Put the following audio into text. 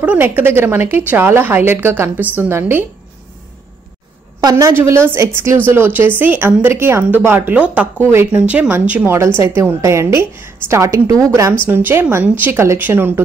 ఇప్పుడు నెక్ దగ్గర మనకి చాలా హైలైట్ గా కనిపిస్తుందండి. పన్నా జ్యువెలర్స్ ఎక్స్క్లూజివ్లో వచ్చేసి అందరికీ అందుబాటులో తక్కువ వెయిట్ నుంచే మంచి మోడల్స్ అయితే ఉంటాయండి. స్టార్టింగ్ 2 గ్రామ్స్ నుంచే మంచి కలెక్షన్ ఉంటుంది.